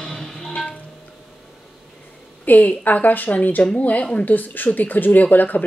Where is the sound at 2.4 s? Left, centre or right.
Left.